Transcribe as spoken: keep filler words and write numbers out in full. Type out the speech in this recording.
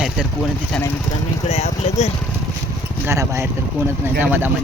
बाहेर तर कोणच दिसा नाही मित्रांनो. इकडे आहे आपलं घर. घराबाहेर तर कोणच नाही. दमा दमा.